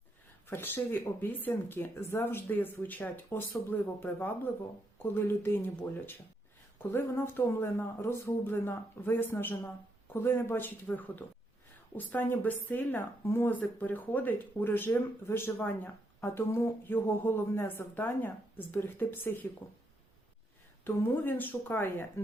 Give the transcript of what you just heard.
Фальшиві обіцянки завжди звучать особливо привабливо, коли людині боляче, коли вона втомлена, розгублена, виснажена, коли не бачить виходу. У стані безсилля мозок переходить у режим виживання, а тому його головне завдання – зберегти психіку. Тому він шукає.